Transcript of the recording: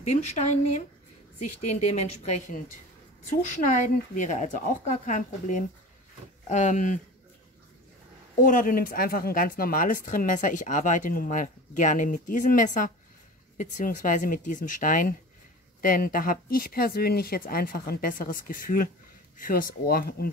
Bimsstein nehmen, sich den dementsprechend zuschneiden, wäre also auch gar kein Problem. Oder du nimmst einfach ein ganz normales Trimmmesser. Ich arbeite nun mal gerne mit diesem Messer, beziehungsweise mit diesem Stein, denn da habe ich persönlich jetzt einfach ein besseres Gefühl fürs Ohr. Und